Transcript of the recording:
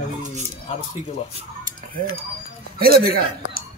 ଆର ଶିଖିଗଲ। ହେଲେ ବେକାର।